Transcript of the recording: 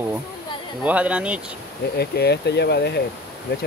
¿Y vos, Adrianich? Es que este lleva de leche.